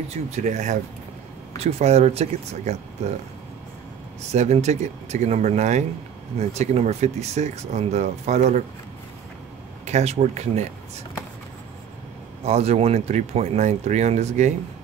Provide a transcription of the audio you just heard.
YouTube. Today I have two $5 tickets. I got the 7 ticket, ticket number 9, and then ticket number 56 on the $5 Cashword Connect. Odds are 1 in 3.93 on this game.